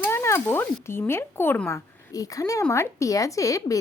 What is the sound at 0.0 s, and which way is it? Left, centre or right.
Cat, left.